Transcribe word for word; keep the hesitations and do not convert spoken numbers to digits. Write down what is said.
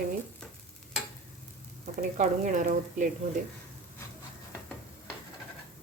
मी आपण हे काढून घेणार आहोत प्लेटमध्ये.